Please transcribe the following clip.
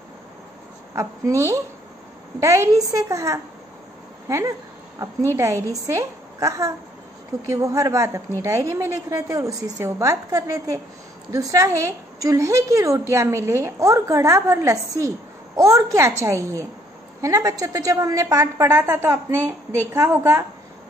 अपनी डायरी से कहा, है ना, अपनी डायरी से कहा, क्योंकि वो हर बात अपनी डायरी में लिख रहे थे और उसी से वो बात कर रहे थे। दूसरा है, चूल्हे की रोटियां मिले और घड़ा भर लस्सी, और क्या चाहिए, है ना बच्चों। तो जब हमने पाठ पढ़ा था तो आपने देखा होगा।